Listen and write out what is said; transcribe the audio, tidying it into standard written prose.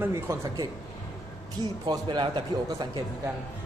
มันมีคนสังเกต ที่โพสต์ไปแล้วแต่พี่โอก็สังเกตเหมือนกัน